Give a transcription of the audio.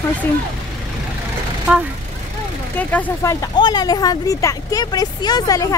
Así. Ah, qué casa falta. Hola, Alejandrita, qué preciosa, Alejandrita.